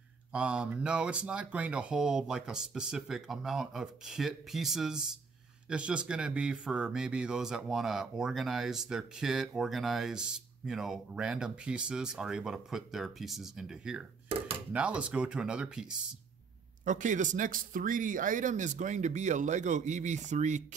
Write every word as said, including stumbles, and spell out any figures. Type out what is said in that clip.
Um, no, it's not going to hold like a specific amount of kit pieces. It's just gonna be for maybe those that wanna organize their kit, organize, you know, random pieces, are able to put their pieces into here. Now let's go to another piece. Okay, this next three D item is going to be a Lego E V three.